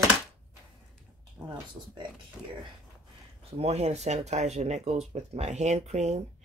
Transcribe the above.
What else is back here? Some more hand sanitizer, and that goes with my hand cream.